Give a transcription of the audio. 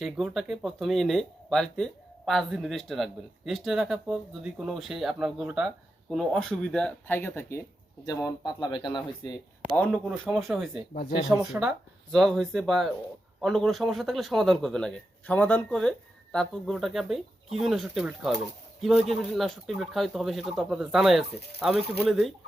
সেই গরুটাকে প্রথমে এনে বাড়িতে 5 দিন রেস্টে রাখবেন। রেস্টে রাখার পর যদি কোনো সেই আপনার গরুটা কোনো অসুবিধা থাকে থাকে, যেমন পাতলা পায়খানা হয়েছে বা অন্য কোনো সমস্যা হয়েছে, সেই সমস্যাটা জ্বর হয়েছে বা অন্য কোনো সমস্যা থাকলে সমাধান করবেন আগে। সমাধান করে তারপর গরুটাকে আপনি কৃমিনাশক ট্যাবলেট খাওয়াবেন। কীভাবে কৃমিনাশক ট্যাবলেট খাওয়াইতে হবে সেটা তো আপনাদের জানাই আছে, আমি একটু বলে দিই।